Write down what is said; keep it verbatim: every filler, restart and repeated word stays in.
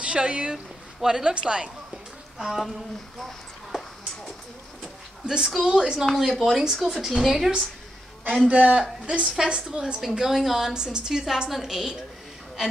Show you what it looks like. Um, the school is normally a boarding school for teenagers, and uh, this festival has been going on since two thousand eight.